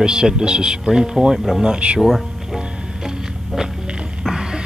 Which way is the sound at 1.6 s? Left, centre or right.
Right.